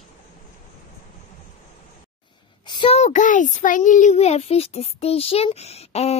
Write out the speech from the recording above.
So guys, finally we have reached the station and.